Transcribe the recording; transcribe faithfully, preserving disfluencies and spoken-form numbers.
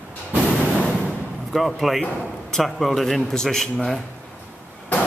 I've got a plate tack welded in position there.